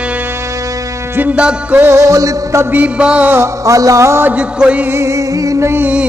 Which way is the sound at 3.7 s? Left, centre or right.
Right.